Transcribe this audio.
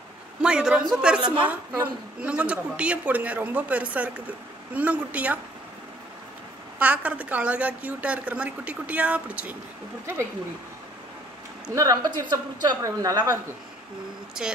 அம்மா இது ரொம்ப பெருசுமா, இன்னும் கொஞ்சம் குட்டியாக போடுங்க, ரொம்ப பெருசாக இருக்குது. இன்னும் குட்டியாக பார்க்கறதுக்கு அழகாக க்யூட்டாக இருக்கிற மாதிரி குட்டி குட்டியாக பிடிச்சி வைங்க. இப்படித்தான் வைக்க முடியும். இன்னும் ரொம்ப சிறுசாக பிடிச்சா அப்புறம் நல்லாவா இருக்கு. சரி.